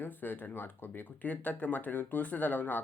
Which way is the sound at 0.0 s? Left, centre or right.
Left.